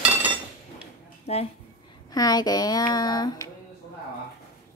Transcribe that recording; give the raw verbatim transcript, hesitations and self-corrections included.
Đây, hai cái.